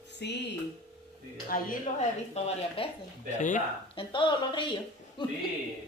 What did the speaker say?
Sí. Sí, allí los he visto varias veces. ¿Verdad? Sí. En todos los ríos. Sí.